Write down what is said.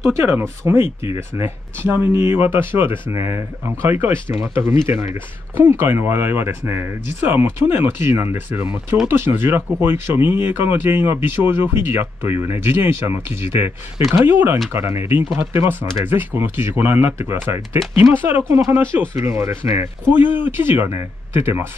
トキャラのソメイティですね。ちなみに私はですね、開会式も全く見てないです。今回の話題はですね、実はもう去年の記事なんですけども、京都市の聚楽保育所民営化の原因は美少女フィギュアというね、示現舎の記事で、概要欄からね、リンク貼ってますので、ぜひこの記事ご覧になってください。で、今更この話をするのはですね、こういう記事がね、出てます。